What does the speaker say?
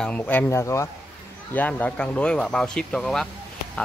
Một em nha các bác. Giá em đã cân đối và bao ship cho các bác.